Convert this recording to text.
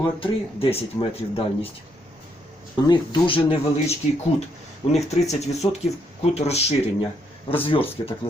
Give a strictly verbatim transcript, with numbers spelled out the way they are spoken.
три десять метрів дальність. У них дуже невеличкий кут. У них тридцять відсотків кут розширення, розверстки так.